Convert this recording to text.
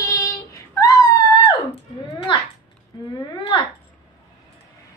Mwah. Mwah.